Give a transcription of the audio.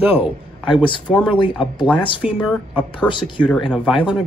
Though I was formerly a blasphemer, a persecutor, and a violent